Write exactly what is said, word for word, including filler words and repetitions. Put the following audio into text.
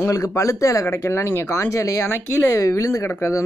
உங்களுக்கு பழுத்த இலை கிடைக்கலனா நீங்கள் காஞ்ச இலையே, ஆனால் கீழே விழுந்து கிடக்கிறது.